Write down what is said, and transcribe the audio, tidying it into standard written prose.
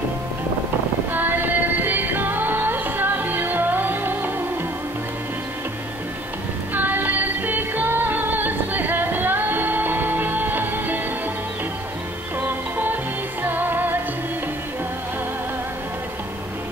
I live because of you only. I live because we have love. ここに幸あり。